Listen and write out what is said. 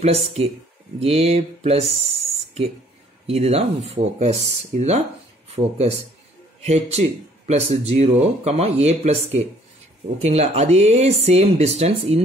Plus K, A plus K. இதுதான் focus, இதுதான் focus. H plus 0 comma A plus K. ஓகேங்களா? அதே same distance.